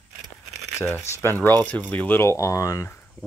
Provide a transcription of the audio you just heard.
To spend relatively little on